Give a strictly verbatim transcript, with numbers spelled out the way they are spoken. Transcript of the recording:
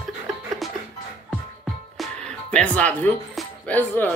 Pesado, viu? Pesado.